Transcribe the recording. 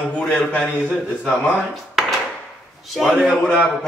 Who the hell panty is it? It's not mine. Why the hell would I have a